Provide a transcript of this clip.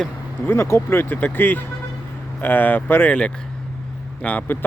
Ви накоплюєте такий перелік питань.